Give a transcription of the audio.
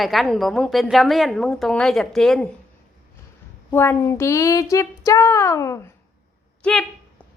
กันบอกมึงเป็นเสมียน มึงต้องให้ชัดเจน วันที่ 12 10